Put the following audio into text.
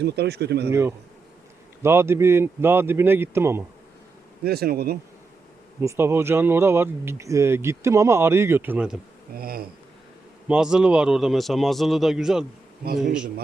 Muhtarı hiç götürmedin. Yok. Dağ dibine gittim ama. Neresine okudun? Mustafa Hoca'nın orada var. Gittim ama arıyı götürmedim. Ha. Mazılı var orada mesela. Mazılı da güzel. Mazlumludur.